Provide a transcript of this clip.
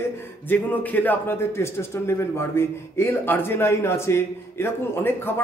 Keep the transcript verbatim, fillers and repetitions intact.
যেগুলো খেলে আপনাদের টেস্টোস্টেরন লেভেল বাড়বে। এল আর্জেনাইন আছে, এরকম অনেক খাবার।